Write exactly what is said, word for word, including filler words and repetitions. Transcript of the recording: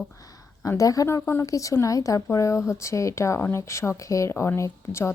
দেখানোর কোনো কিছু নাই, তারপরেও হচ্ছে এটা অনেক শখের, অনেক যত্ন।